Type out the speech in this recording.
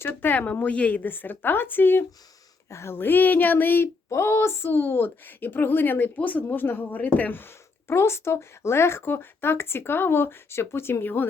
Що тема моєї дисертації — глиняний посуд. І про глиняний посуд можна говорити просто, легко, так цікаво, що потім його